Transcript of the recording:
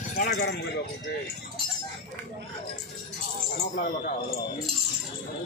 बड़ा गरम हो गइल बापू के। लागल बा का?